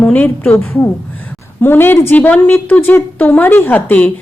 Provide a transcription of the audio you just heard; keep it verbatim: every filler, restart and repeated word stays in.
মনের প্রভু, মনের জীবন মৃত্যু যে তোমারই হাতে।